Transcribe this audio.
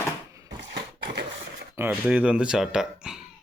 அடுத்து இது வந்து சாட்டை.